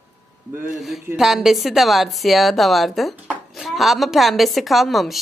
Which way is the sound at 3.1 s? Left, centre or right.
Right.